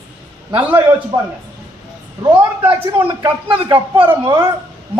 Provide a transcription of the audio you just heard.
நல்லா யோசிச்சு பாருங்க. ரோடு டாக்ஸின்னு ஒண்ணு கட்டினதுக்கு அப்புறமும்.